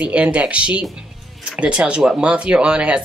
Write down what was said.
The index sheet that tells you what month you're on. It has